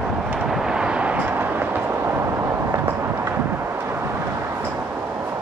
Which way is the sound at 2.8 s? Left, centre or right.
Right.